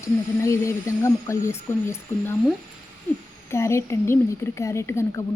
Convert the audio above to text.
చిన్న చిన్నగా ఇదే విధంగా ముక్కలు చేసుకొని వేసుకుందాము. క్యారెట్ అండి, మీ దగ్గర క్యారెట్ కనుక.